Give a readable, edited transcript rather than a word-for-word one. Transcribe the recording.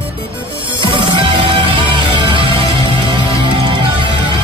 (no speech)